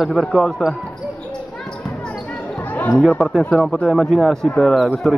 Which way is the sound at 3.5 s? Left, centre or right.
Centre.